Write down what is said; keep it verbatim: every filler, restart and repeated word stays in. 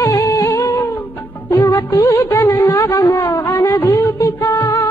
యువతీ జన నవమోహన గీతికా.